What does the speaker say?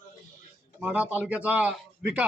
माढा तालुक्याचा विकास.